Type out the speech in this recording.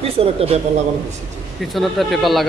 পিছনে একটা পেপার লাগানো হয়েছে। পিছনে একটা পেপার লাগা।